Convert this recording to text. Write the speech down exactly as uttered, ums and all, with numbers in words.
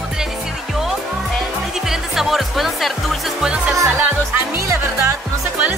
Podría decir yo, eh, de diferentes sabores, pueden ser dulces, pueden ser salados. A mí, la verdad, no sé cuál es.